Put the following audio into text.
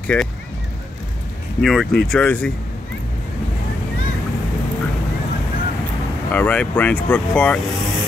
Okay. Newark, New Jersey. All right, Branchbrook Park.